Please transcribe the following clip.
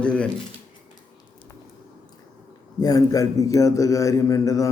ഞാൻ കൽപ്പിക്കാത്ത കാര്യം എന്റെ.